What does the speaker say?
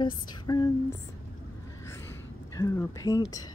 Artist friends who paint.